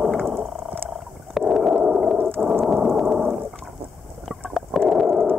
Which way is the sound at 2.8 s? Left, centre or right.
Centre.